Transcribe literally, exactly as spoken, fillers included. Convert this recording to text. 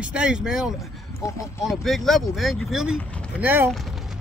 Stage, man, on, on, on a big level, man. You feel me? And now,